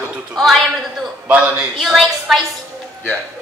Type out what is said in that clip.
Betutu. Oh, ayam betutu. Balinese. You like spicy? Yeah.